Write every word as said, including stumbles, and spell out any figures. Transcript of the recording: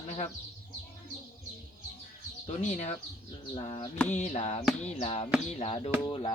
นะครับ ตัวนี้นะครับ ลามีลามีลามีลาโดลา